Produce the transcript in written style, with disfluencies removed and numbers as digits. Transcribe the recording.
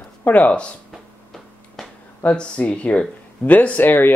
What else? Let's see here. This area